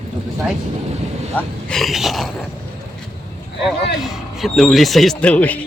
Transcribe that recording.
Doble size? Ha? Oo. Doble size daw eh.